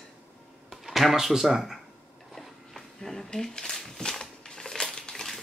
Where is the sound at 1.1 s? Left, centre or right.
Centre.